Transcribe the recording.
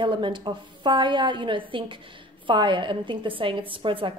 Element of fire, you know, think fire and think the saying it spreads like